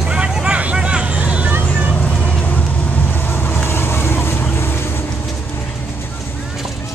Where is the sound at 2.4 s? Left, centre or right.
Left.